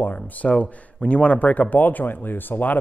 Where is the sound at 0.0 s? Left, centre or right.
Left.